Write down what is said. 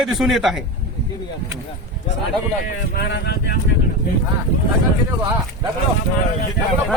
दिसून येत आहे.